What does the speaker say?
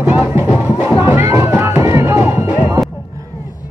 Tá lindo, tá lindo!